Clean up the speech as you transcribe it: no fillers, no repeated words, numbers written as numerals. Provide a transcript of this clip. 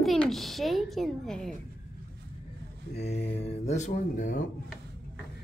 Something shaking there. And this one, no.